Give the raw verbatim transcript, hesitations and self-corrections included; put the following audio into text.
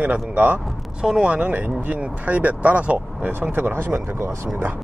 이라든가 선호하는 엔진 타입에 따라서 선택을 하시면 될 것 같습니다.